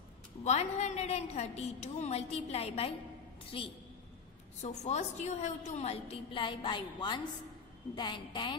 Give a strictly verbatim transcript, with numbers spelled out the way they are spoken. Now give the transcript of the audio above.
one hundred thirty-two multiply by three. So first you have to multiply by ones, then ten.